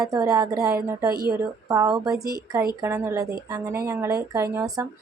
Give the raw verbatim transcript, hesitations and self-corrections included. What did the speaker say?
ഒരാഗ്രഹമായിരുന്നു കേട്ടോ ഈ ഒരു പാവ് ബജി കഴിക്കണം എന്നുള്ളത്. അങ്ങനെ ഞങ്ങൾ കഴിഞ്ഞ ദിവസം.